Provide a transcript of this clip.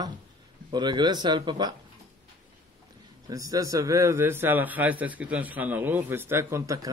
O regresa al papá. Se necesita saber de esta alajá, está escrito en Shulchan Aruch, está con.